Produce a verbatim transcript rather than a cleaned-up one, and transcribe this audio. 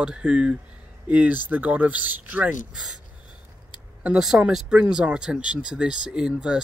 Who is the God of strength. And the psalmist brings our attention to this in verse